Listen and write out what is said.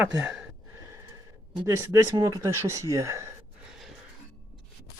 Десь воно тут щось є.